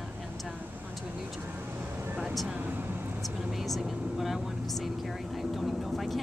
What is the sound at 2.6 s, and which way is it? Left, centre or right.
Speech, right.